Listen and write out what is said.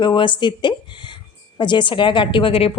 व्यवस्थित ते म्हणजे सगळ्या गाठी वगैरे.